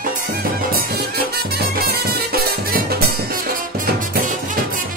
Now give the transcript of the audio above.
(no speech)